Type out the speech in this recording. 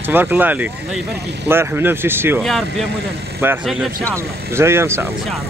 تبارك الله عليك. الله يبارك فيك. الله يرحمنا بشي الشيوه. يا ربي يا مولانا. الله يرحمنا. جاية ان شاء الله. جاية ان شاء الله. ان شاء الله.